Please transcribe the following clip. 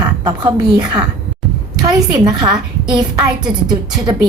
ตอบข้อ B ค่ะ ข้อที่ 10 นะคะ If I จุดๆ to the